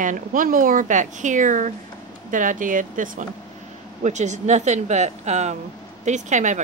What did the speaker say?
And one more back here that I did, this one, which is nothing but, these came out of a